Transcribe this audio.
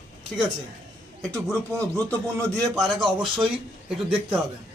ঠিক আছে, একটু গুরুত্বপূর্ণ দিয়ে পায়রাকে অবশ্যই একটু দেখতে হবে।